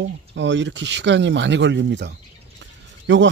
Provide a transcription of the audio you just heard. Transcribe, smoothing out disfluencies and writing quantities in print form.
이렇게 시간이 많이 걸립니다. 요거.